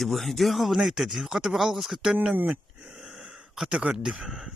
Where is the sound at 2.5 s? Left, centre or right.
Centre.